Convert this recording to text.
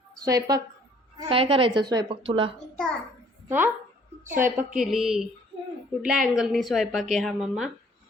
स्वयंपाक काय करायचं स्वयंपाक तुला? हा, स्वयंपाक केली. कुठल्या अँगलनी स्वयंपाक आहे हा मम्मा?